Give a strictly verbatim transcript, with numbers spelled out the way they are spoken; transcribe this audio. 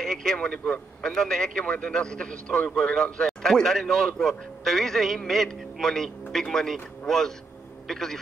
A K money, bro. And on the A K money, then that's a different story, bro. You know what I'm saying? That, Wait. That didn't know, bro. The reason he made money, big money, was because he.